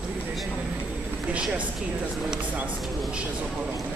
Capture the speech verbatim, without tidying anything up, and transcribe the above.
És ez kétezer-ötszáz kilós ez a barack.